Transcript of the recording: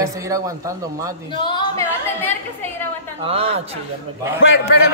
A seguir aguantando más. No, me va a tener que seguir aguantando. Ah, chilla. Bueno, espérame.